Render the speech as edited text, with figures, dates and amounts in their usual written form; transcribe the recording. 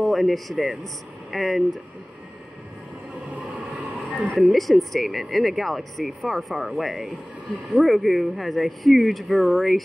Initiatives and the mission statement in a galaxy far, far away. Grogu has a huge, voracious